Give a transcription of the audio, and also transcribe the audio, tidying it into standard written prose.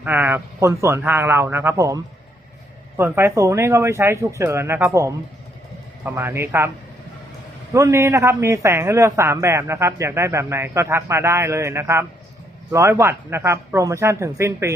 คนสวนทางเรานะครับผม ส่วนไฟสูงนี่ก็ไว้ใช้ฉุกเฉินนะครับผม ประมาณนี้ครับ รุ่นนี้นะครับมีแสงให้เลือก 3 แบบนะครับ อยากได้แบบไหนก็ทักมาได้เลยนะครับ100 วัตต์นะครับ โปรโมชั่นถึงสิ้นปี